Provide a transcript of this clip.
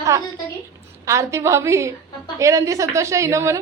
ಆರ್ತಿ ಭಾಬಿ. ಏನಂದಿ ಸಂತೋಷ? ಇನ್ನೊಮ್ಮನು.